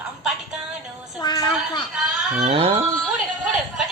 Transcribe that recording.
ம்.